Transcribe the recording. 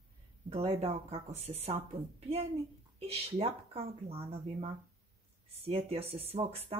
Gledao kako se sapun pjeni i šljapkao dlanovima. Sjetio se svog.